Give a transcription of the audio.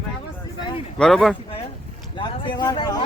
બરોબર.